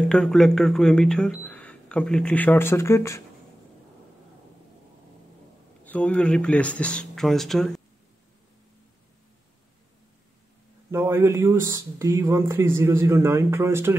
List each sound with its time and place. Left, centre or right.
0.1 s speech: centre
5.9 s speech: centre
10.9 s speech: centre